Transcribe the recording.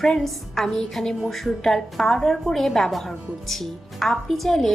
Friends, আমি এখানে মসুর ডাল পাউডার করে ব্যবহার করছি। আপনি চাইলে